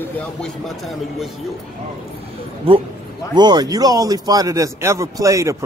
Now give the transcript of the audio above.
I'm wasting my time and you wasting yours. Roy, you the only fighter that's ever played a